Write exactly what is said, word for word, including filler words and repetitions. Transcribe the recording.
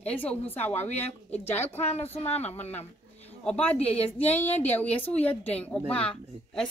Ɛyɛ sɛ ohun sɛ awareɛ gyae kwan no so na anam nam. Ɔbaa deɛ, yɛ yɛn yɛn deɛ, yɛ sɛ woyɛ den ɔbaa.